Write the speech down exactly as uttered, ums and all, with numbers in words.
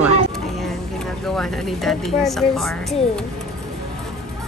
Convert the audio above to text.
Ayan, ginagawa na ni Daddy yung sa car. Too.